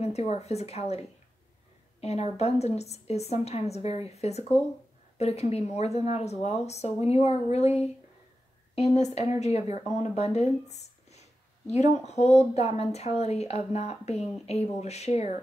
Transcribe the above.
Even through our physicality. And our abundance is sometimes very physical, but it can be more than that as well. So when you are really in this energy of your own abundance, you don't hold that mentality of not being able to share.